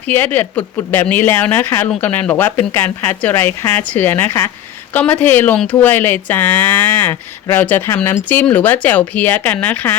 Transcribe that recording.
เพี้ยเดือดปุดๆแบบนี้แล้วนะคะ ลุงกำนันบอกว่าเป็นการพาสเจอไรฆ่าเชื้อนะคะ ก็มาเทลงถ้วยเลยจ้า เราจะทำน้ำจิ้มหรือว่าแจ่วเพี้ยกันนะคะ